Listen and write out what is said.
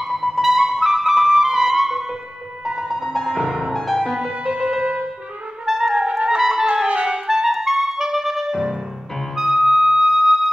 (no speech)